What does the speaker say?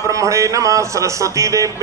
ब्रह्मणे नमः। सरस्वती देव्यै।